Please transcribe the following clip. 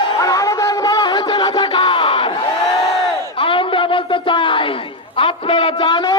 আর আমাদের বলা হয়েছে রাজাকার। আমরা বলতে চাই, আপনারা জানেন।